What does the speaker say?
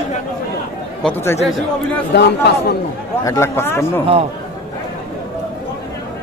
কত চাইছেন এটা? দাম 55। 1,55,000। হ্যাঁ।